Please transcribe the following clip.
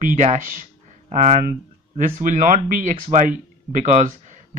P dash, and this will not be xy because